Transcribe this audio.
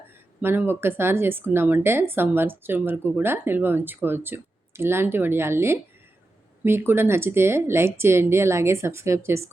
మనం ఒక్కసారి చేసుకున్నామంటే సంవత్సరం వరకు కూడా నిల్వ ఉంచుకోవచ్చు. ఇలాంటి వడియాల్ని మీకు కూడా నచ్చితే లైక్ చేయండి, అలాగే సబ్స్క్రైబ్ చేసుకోండి.